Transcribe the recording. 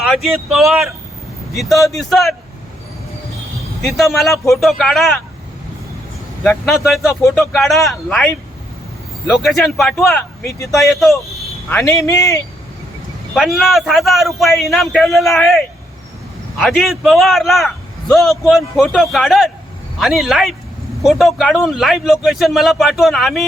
अजित पवार जिथं दिसत तिथं मला फोटो काढा, घटनास्थळचा फोटो काढा, लाईव्ह लोकेशन पाठवा, मी तिथं येतो. आणि मी 50,000 रुपये इनाम ठेवलेलं आहे. अजित पवारला जो कोण फोटो काढन आणि लाईव्ह फोटो काढून लाईव्ह लोकेशन मला पाठवून आम्ही.